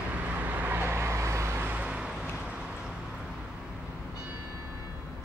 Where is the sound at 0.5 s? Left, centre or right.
Right.